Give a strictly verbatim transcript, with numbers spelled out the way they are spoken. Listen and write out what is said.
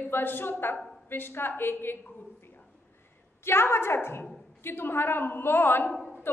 वर्षों तक विष का एक एक घूंट पिया। क्या वजह थी कि तुम्हारा मौन?